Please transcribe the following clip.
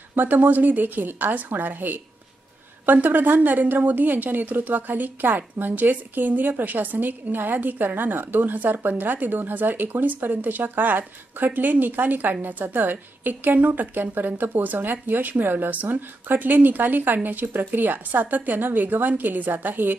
मतमोजणी देखील आज होणार आहे. पंतप्रधान नरेंद्र मोदी यांच्या नेतृत्वाखाली कॅट म्हणजेच केंद्रीय प्रशासनिक न्यायाधिकरणानं 2015 ते 2019 पर्यंतच्या काळात खटले निकाली काढण्याचा दर 91 टक्क्यांपर्यंत पोहोचवण्यात यश मिळवलं असून खटले निकाली काढण्याची प्रक्रिया सातत्यानं वेगवान केली जात आहे.